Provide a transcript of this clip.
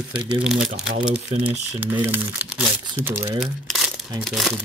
If they gave them like a hollow finish and made them like super rare, I think those would